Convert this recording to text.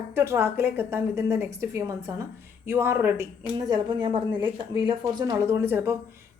ട്രാക്കിലേക്ക് എത്താൻ within the next few months ആണ്. You are ready. ഇന്ന് ചിലപ്പോൾ ഞാൻ പറഞ്ഞില്ലേ, വീൽ ഓഫ് ഫോർച്യൂൺ ഉള്ളതുകൊണ്ട് ചിലപ്പോൾ.